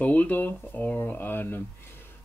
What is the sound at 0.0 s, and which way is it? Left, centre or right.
Speech, left.